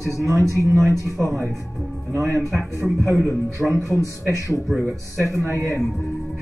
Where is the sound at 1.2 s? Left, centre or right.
Right.